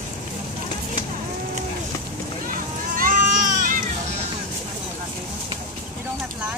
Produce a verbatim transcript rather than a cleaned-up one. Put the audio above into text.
You don't have light.